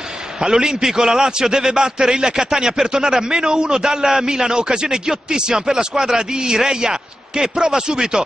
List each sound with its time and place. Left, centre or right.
0.4 s a man's voice: right